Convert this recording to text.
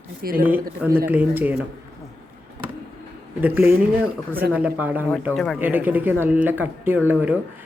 ഇനി ഒന്ന് ക്ലീൻ ചെയ്യണം. ഇത് ക്ലീനിങ് കുറച്ച് നല്ല പാടാണ് കേട്ടോ. ഇടയ്ക്കിടയ്ക്ക് നല്ല കട്ടിയുള്ള ഒരു